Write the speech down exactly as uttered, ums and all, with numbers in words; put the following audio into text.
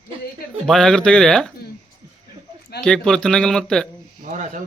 ಬಾಯ್ ಆಗಿರ್ ತೆಗೀರಿ, ಕೇಕ್ ಪೂರ ತಿನ್ನಂಗಿಲ್ಲ ಮತ್ತೆ.